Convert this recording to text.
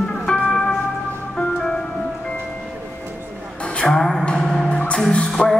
Try to square.